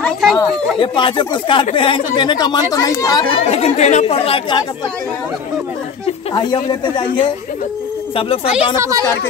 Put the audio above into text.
हाँ, ये पांचवें पुरस्कार पे हैं, इनको देने का मन तो नहीं था लेकिन देना पड़ रहा है, क्या कर सकते हैं। आइए अब लेते जाइए सब लोग सांत्वना पुरस्कार के।